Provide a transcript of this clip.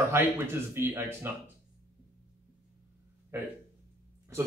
Height, which is Vx naught. Okay, so